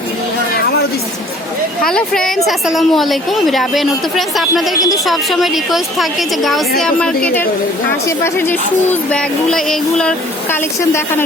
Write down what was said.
Hello friends, আসসালামু আলাইকুম। আমি রাবেয়া নূর। তো ফ্রেন্ডস, আপনাদের কিন্তু সবসময় রিকোয়েস্ট থাকে যে গাউসিয়া মার্কেটের আশেপাশে যে শুজ ব্যাগগুলো এগুলোর কালেকশন দেখানোর।